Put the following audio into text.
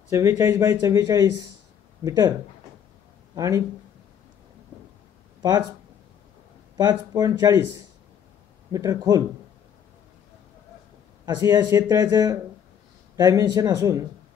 44 bye 44 metre आणि 5.40 metre खोल असे या शेततळ्याचं डायमेन्शन असून.